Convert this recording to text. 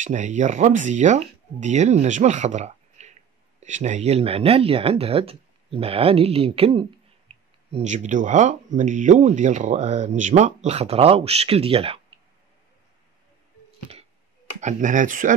شنو هي الرمزية ديال النجمة الخضراء؟ شنو هي المعنى اللي عند هاد المعاني اللي يمكن نجبدوها من اللون ديال النجمة الخضراء والشكل ديالها؟ عندنا هنا هذا السؤال.